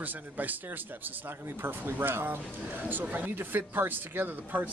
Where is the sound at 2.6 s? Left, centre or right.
Right.